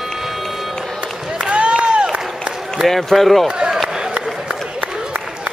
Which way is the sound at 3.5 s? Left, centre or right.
Right.